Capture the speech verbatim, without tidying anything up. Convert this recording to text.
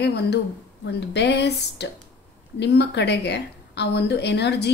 ಒಂದು ಒಂದು ಬೆಸ್ಟ್ ನಿಮ್ಮ ಕಡೆಗೆ ಆ ಒಂದು ಎನರ್ಜಿ.